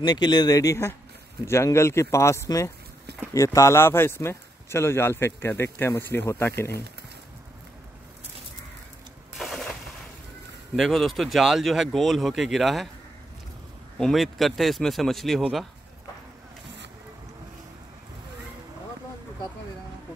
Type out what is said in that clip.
के लिए रेडी है। जंगल के पास में ये तालाब है, इसमें चलो जाल फेंकते हैं, देखते हैं मछली होता कि नहीं। देखो दोस्तों, जाल जो है गोल होके गिरा है। उम्मीद करते हैं इसमें से मछली होगा।